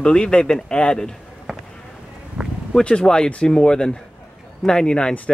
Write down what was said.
I believe they've been added, which is why you'd see more than 99 statues.